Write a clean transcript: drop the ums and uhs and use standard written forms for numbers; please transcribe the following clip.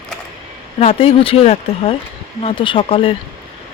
রাতেই গুছিয়ে রাখতে হয়, নয়তো সকালে।